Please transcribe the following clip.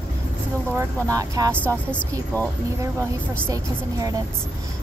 For the Lord will not cast off his people, neither will he forsake his inheritance.